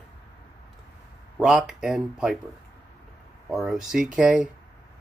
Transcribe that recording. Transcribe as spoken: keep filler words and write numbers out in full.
Rock and Piper. R O C K.